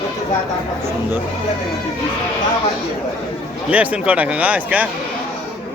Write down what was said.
সুন্দর। নিয়ে আসছেন কটা কাকা আজকে?